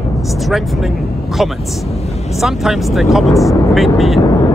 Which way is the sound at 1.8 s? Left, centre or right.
Left.